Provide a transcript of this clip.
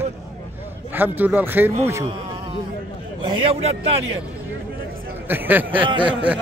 الحمد لله الخير موجود. وهي ولاد طاليان.